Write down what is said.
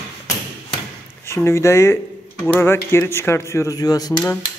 Şimdi vidayı vurarak geri çıkartıyoruz yuvasından.